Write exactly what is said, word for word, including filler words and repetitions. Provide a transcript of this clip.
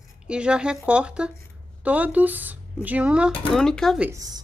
E já recorta todos de uma única vez.